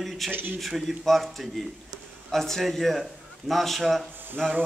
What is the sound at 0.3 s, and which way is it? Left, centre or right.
Speech, right.